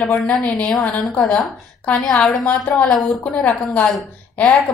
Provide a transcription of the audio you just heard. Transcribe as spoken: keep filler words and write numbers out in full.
నిలబడినా నేనేం అనను కదా. కానీ ఆవిడ మాత్రం అలా ఊరుకునే రకం కాదు. ఏక.